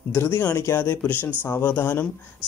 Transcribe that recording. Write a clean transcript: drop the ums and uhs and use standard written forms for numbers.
ധൃതി കാണിക്കാതെ പുരുഷൻ സാവധാനം.